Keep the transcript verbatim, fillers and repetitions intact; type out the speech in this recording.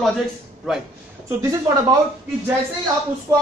Projects, right? So this is what about कि जैसे ही आप उसको।